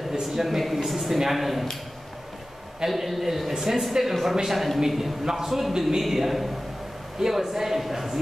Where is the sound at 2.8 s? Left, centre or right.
Centre.